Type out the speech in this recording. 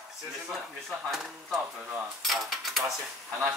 你是韩赵河是吧？啊，拉线。韩拉。